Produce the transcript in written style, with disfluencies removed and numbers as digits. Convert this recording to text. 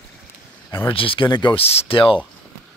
And we're just gonna go still.